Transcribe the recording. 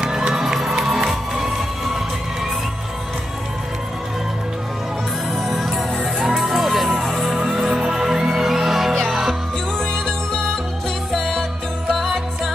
Recording. Yeah. You're in the wrong place at the right time.